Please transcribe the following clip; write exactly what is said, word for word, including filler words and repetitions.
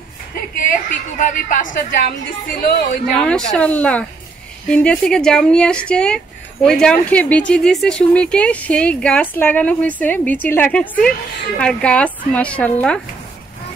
থেকে পিকু ভাবি পাঁচটা জাম দিছিল, ওই জাম। মাশাআল্লাহ, ইন্ডিয়া থেকে জাম নিয়ে আসছে, ওই জাম খেয়ে বিচি দিয়েছে সুমিকে, সেই গাছ লাগানো হয়েছে, বিচি লাগাইছে আর গাছ মাশাআল্লাহ।